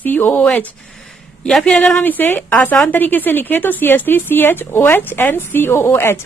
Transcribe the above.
COOH, या फिर अगर हम इसे आसान तरीके से लिखें तो CH3CHOH and COOH।